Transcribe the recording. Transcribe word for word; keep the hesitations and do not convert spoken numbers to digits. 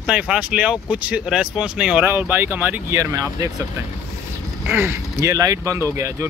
इतना ही फास्ट ले आओ, कुछ रेस्पॉन्स नहीं हो रहा है। और बाइक हमारी गियर में आप देख सकते हैं, ये लाइट बंद हो गया है जो।